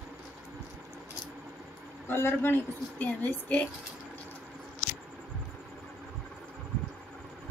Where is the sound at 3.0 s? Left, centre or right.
Centre.